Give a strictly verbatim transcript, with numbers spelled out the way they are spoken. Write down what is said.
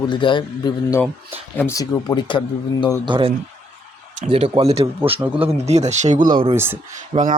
দেয়, বিভিন্ন এমসিকিউ পরীক্ষার বিভিন্ন ধরেন যেটা কোয়ালিটির প্রশ্ন, ওইগুলো কিন্তু দিয়ে দেয়, সেইগুলোও রয়েছে। এবং।